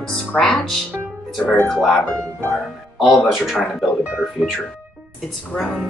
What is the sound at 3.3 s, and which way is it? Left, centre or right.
Speech, centre.